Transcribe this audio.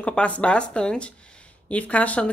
Que eu passo bastante. E ficar achando